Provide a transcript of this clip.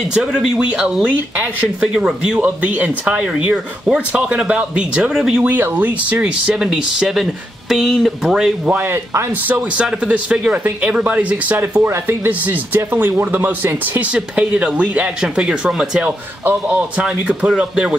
WWE Elite action figure review of the entire year. We're talking about the WWE Elite Series 77 Fiend Bray Wyatt. I'm so excited for this figure. I think everybody's excited for it. I think this is definitely one of the most anticipated Elite action figures from Mattel of all time. You could put it up there with